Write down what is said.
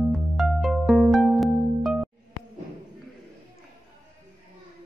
(no speech)